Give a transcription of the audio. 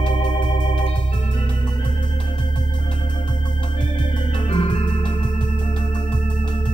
(no speech)